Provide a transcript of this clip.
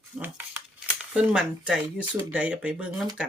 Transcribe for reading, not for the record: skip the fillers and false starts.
เนาะ เพิ่นมั่นใจอยู่ชุดใดเอาไปเบิ่งนำกัน